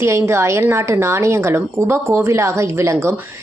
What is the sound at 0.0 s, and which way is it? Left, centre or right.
Speech, right.